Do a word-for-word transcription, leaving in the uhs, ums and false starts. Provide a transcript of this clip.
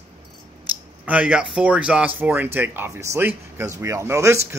Uh, you got four exhaust, four intake, obviously, because we all know this,